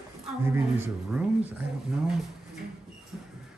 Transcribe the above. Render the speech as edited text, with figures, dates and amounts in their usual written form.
Maybe these are rooms? I don't know.